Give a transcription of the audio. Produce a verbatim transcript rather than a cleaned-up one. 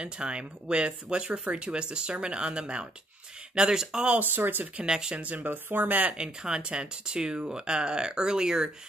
Time with what's referred to as the Sermon on the Mount. Now, there's all sorts of connections in both format and content to uh, earlier